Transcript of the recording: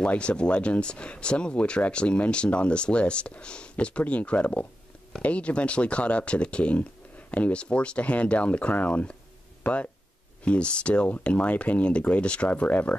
Likes of legends, some of which are actually mentioned on this list, is pretty incredible. Age eventually caught up to the king, and he was forced to hand down the crown, but he is still, in my opinion, the greatest driver ever.